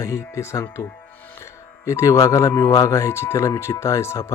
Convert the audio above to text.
नाही ते सांगतो. येथे वाघाला मी वाघ आहे, चित्त्याला मी चित्ता आहे, सापाला.